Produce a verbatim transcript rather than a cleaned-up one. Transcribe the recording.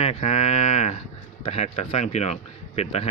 ค่ะ ตาฮักตาสั่งพี่น้องเป็นตา